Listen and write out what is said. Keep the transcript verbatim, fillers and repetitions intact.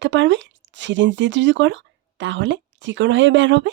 পারবে। সিরিঞ্জ দিয়ে যদি করো তাহলে চিকন হয়ে বের হবে।